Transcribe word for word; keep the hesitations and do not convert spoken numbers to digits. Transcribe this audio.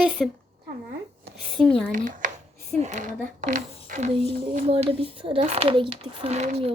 Sim. Tamam. Sim yani. Sim olmadı. Of, bu değil. Bu arada biz rastgele gittik sanırım. Yok.